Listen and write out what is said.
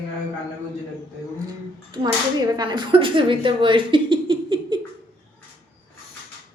কান্না করছে ডাক্তার। তুই মার খাবি এবার, কানে ফটোর ভিতরে বসবি।